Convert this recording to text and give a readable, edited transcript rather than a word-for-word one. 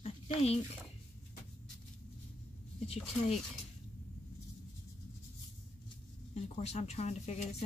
I think that you take, and of course I'm trying to figure this